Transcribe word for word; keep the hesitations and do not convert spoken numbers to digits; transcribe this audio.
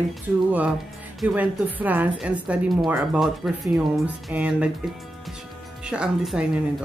To uh, he went to France and study more about perfumes and nag it, siya ang designer nito.